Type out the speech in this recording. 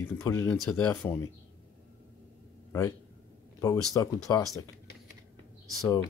You can put it into there for me, right? But we're stuck with plastic. So.